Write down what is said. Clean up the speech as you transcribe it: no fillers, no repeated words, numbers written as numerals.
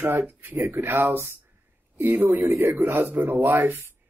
If you get a good house, even when you want to get a good husband or wife.